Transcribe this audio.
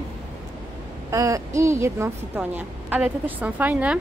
I jedną fitonię. Ale te też są fajne.